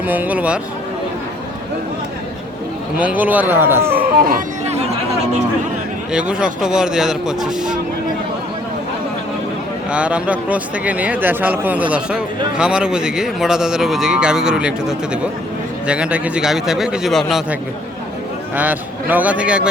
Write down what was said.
মঙ্গলবার, মঙ্গলবার হাট আছে 21 অক্টোবর 2025। আর আমরা ক্রস থেকে নিয়ে দেশাল পর্যন্ত দর্শক খামার উপযোগী, মোটা তাজার উপযোগী গাভী গরুগুলো একটু তথ্য দেবো। যেখানটায় কিছু গাভী থাকবে, কিছু বকনাও থাকবে। আর নওগাঁ থেকে এক।